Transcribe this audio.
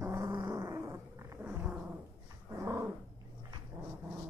(no speech)